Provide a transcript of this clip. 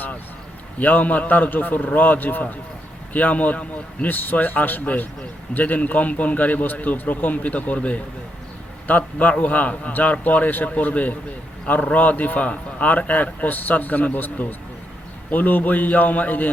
ইয়াউমা তারজুফুর রাজিফা, কিয়ামত নিশ্চয় আসবে যেদিন কম্পনকারী বস্তু প্রকম্পিত করবে। তাতবাউহা, যার পর এসে পড়বে, আর রাদিফা, আর এক পশ্চাৎগামী বস্তু। কুলুবু ইয়াউমা ইদিন।